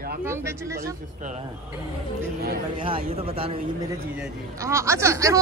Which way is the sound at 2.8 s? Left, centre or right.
Centre.